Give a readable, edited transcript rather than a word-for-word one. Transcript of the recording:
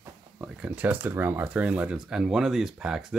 Like Contested Realm, Arthurian Legends, and one of these packs.